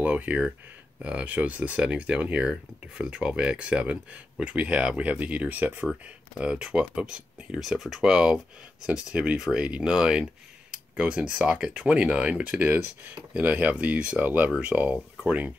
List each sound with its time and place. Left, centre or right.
0.0 s speech: centre